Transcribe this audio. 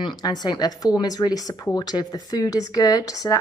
And saying their form is really supportive, the food is good. So that